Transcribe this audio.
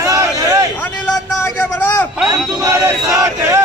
अनिल अन्ना आगे बढ़ो, हम तुम्हारे साथ हैं.